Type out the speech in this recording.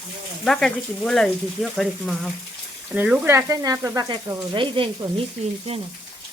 બાકાજી બોલાવી દીધી હો ઘડીકમાં આવ. અને લુગડા છે ને આપણે બાકા એક રહી જાય ને તો નીચવીને છે ને.